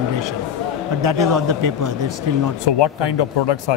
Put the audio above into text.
But that is on the paper, they're still not. So what kind of products are